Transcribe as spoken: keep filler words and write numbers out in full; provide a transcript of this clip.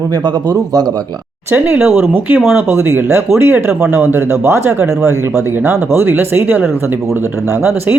முழுமையாக பார்க்க போறோம். வாங்க பார்க்கலாம். சென்னையில் ஒரு முக்கியமான பகுதிகளில் கொடியேற்றம் பண்ண வந்திருந்த பாஜக நிர்வாகிகள் பார்த்தீங்கன்னா அந்த பகுதியில் செய்தியாளர்கள் சந்திப்பு கொடுத்துட்டு இருந்தாங்க. அந்த செய்தி.